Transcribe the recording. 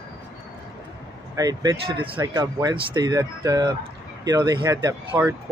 I had mentioned it's like on Wednesday that, you know, they had that part.